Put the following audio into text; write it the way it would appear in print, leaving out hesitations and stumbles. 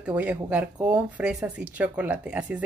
Que voy a jugar con fresas y chocolate. Así es de